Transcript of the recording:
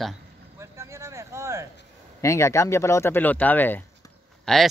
Pues cambia la mejor. Venga, cambia para la otra pelota, a ver. A.